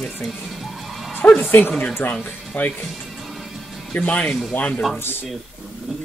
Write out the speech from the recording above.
Me think. It's hard to think when you're drunk. Like, your mind wanders.